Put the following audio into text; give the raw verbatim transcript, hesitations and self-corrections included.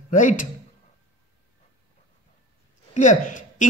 Right? Clear?